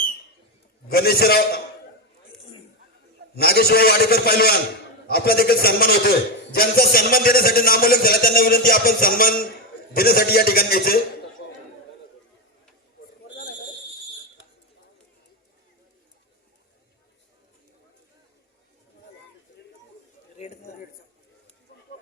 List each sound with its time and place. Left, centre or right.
0.9 s a man's voice: left
3.3 s a man's voice: left